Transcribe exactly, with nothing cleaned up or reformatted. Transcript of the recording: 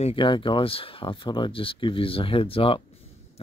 There you go, guys. I thought I'd just give you a heads up.